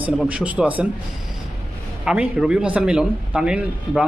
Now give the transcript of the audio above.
আছেন এবং সুস্থ আছেন। আমি রবিউল হাসান মিলন, তানরিন ব্রাঞ্চ।